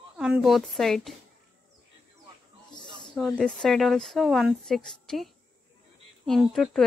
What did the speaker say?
On both side. So this side also 160 into 12.